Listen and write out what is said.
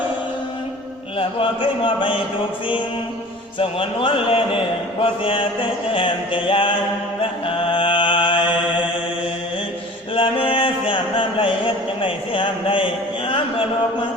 และบ่เคยมาไปทุกสิ่ง สงวนนวลและเนื้อบ่เสียแต่แอนแต่อย่างใด และแม่เสียน้ำไหลเฮ็ดจังได๋เสียน้ำได้ ยามเมื่อโลกมา